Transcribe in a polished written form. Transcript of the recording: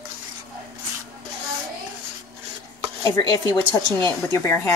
If you're iffy with touching it with your bare hand,